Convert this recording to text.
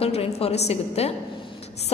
Rain forest ಸಿಗುತ್ತೆ.